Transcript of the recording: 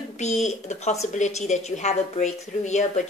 Be the possibility that you have a breakthrough here, but